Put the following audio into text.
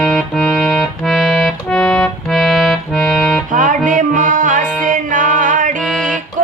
हाड मास नाड़ी।